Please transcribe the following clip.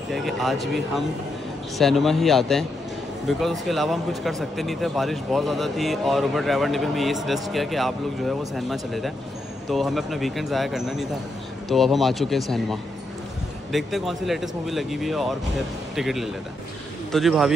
क्या है कि आज भी हम सिनेमा ही आते हैं, because उसके अलावा हम कुछ कर सकते नहीं थे। बारिश बहुत ज़्यादा थी और ऊबर ड्राइवर ने भी हमें ये सजेस्ट किया कि आप लोग जो है वो सिनेमा चले जाएँ, तो हमें अपना वीकेंड ज़ाया करना नहीं था। तो अब हम आ चुके हैं सिनेमा, देखते हैं कौन सी लेटेस्ट मूवी लगी हुई है और फिर टिकट ले लेते हैं। तो जी भाभी।